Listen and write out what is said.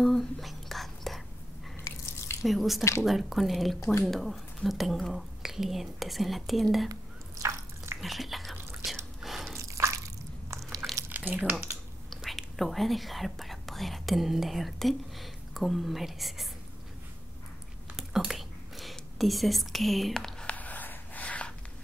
Me encanta. Me gusta jugar con él cuando no tengo clientes en la tienda. Me relaja mucho. Pero bueno, lo voy a dejar para poder atenderte como mereces. Ok, dices que...